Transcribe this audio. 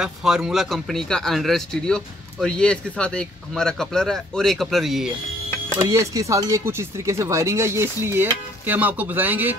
Formula company का Android stereo, और ये इसके साथ एक हमारा कपलर है और एक कपलर ये है, और ये इसके साथ ये कुछ इस तरीके से वायरिंग है। ये इसलिए है कि हम आपको बताएंगे।